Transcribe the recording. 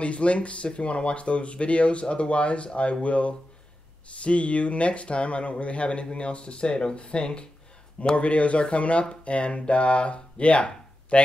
These links if you want to watch those videos. Otherwise, I will see you next time. I don't really have anything else to say, I don't think. More videos are coming up, and yeah.